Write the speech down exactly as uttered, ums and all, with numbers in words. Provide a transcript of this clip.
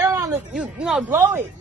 Air on the, you, you know, blow it.